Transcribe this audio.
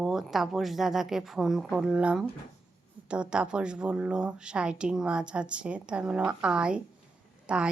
তাপস দাদাকে ফোন করলাম, তো তাপস বলল সাইটিং মাছ আছে। তাই বললাম আয়। তাই।